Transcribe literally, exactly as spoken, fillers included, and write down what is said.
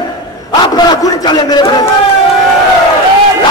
আপনারা গুলি চালিয়ে মেরে ফেলেছেন।